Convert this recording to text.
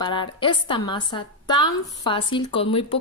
Preparar esta masa tan fácil con muy poco.